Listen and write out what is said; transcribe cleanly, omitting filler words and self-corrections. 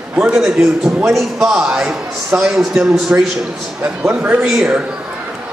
We're going to do 25 science demonstrations. That's one for every year.